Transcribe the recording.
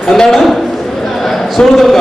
എന്താണ്? സുഹൃത്തുക്കൾ.